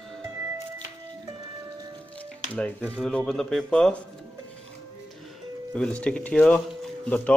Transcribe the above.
Like this, we will open the paper. We will stick it here on the top.